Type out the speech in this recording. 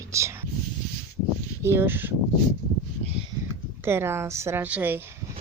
Już teraz raczej.